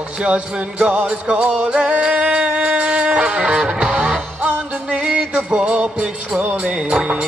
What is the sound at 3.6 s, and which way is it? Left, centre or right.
Music, right.